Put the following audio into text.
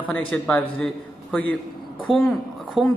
ꯐꯅꯦꯛ ꯁꯦꯠꯄ ꯍꯥꯏꯕꯁꯤꯗꯤ ꯑꯩꯈꯣꯏꯒꯤ ꯈꯣꯡ꯫